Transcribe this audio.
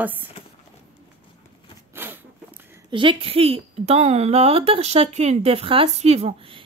J'écris dans l'ordre chacune des phrases suivantes.